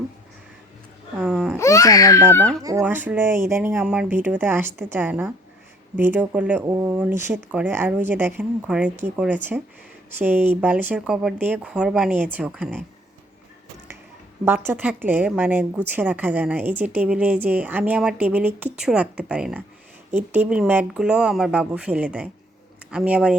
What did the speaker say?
এই যে আমার বাবা, ও আসলে ইদানিং আমার ভিডিওতে আসতে চায় না, ভিডিও করলে ও নিষেধ করে। আর ওই যে দেখেন ঘরে কি করেছে, সেই বালিশের কভার দিয়ে ঘর বানিয়েছে ওখানে। বাচ্চা থাকলে মানে গুছিয়ে রাখা যায় না। এই যে টেবিলে, যে আমি আমার টেবিলে কিচ্ছু রাখতে পারি না, এই টেবিল ম্যাটগুলোও আমার বাবু ফেলে দেয়। আমি আবার।